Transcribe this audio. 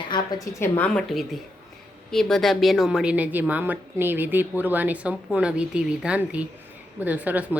આ પછી છે મામટ વિધિ. એ બધા બહેનો મળીને જે મામટની વિધિ પૂરવાની સંપૂર્ણ વિધિ વિધાનથી બધું સરસ.